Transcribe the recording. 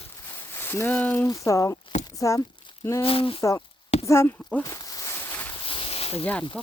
หนึ่ง สอง สาม หนึ่ง สอง สาม โอ๊ย ตาย้านเพราะ